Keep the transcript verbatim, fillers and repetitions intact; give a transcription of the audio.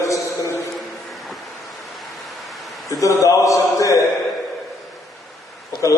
ఇద్దరు దావోస్ వెళ్తే ఒక.